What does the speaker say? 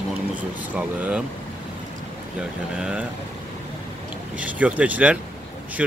Limonumuzu sıkalım. Güzelce. İçli köfteciler.